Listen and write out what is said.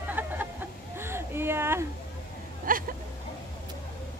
Iya.